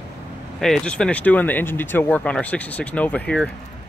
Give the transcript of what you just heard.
Hey, I just finished doing the engine detail work on our 66 Nova here.